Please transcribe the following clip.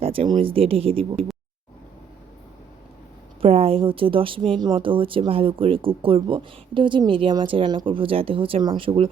কাঁচামরিচ দিয়ে ঢেকে দিব। প্রায় হচ্ছে 10 মিনিট মতো হচ্ছে ভালো করে কুক করব। এটা হচ্ছে মিডিয়াম আঁচে রান্না করব, যাতে হচ্ছে মাংসগুলো।